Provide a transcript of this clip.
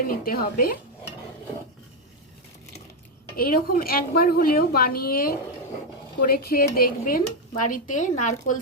নিতে হবে। এইরকম একবার হলেও বানিয়ে করে খেয়ে দেখবেন বাড়িতে নারকোল।